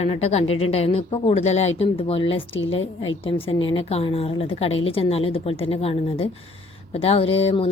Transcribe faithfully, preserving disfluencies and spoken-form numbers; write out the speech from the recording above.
കേട്ടോ കണ്ടിട്ടുണ്ടായിരുന്നു. ഇപ്പോൾ കൂടുതലായിട്ടും ഇതുപോലുള്ള സ്റ്റീൽ ഐറ്റംസ് തന്നെയാണ് കാണാറുള്ളത്. കടയിൽ ചെന്നാലും ഇതുപോലെ തന്നെ കാണുന്നത്. അപ്പോൾ ഇതാ ഒരു മൂന്ന്.